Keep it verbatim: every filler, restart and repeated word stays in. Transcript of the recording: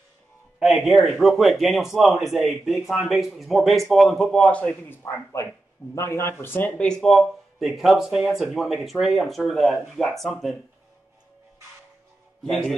Hey, Gary, real quick, Daniel Sloan is a big-time baseball. He's more baseball than football. Actually, I think he's probably like ninety-nine percent baseball. Big Cubs fan, so if you want to make a trade, I'm sure that you got something. Kingsley.